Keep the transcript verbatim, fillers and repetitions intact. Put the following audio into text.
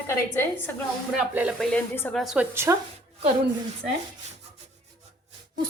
करायचं आहे, सगळा उंबरा आपल्याला पहिल्यांदा सगळा स्वच्छ करून घ्यायचा आहे.